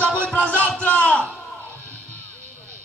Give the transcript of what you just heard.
Забудь про завтра!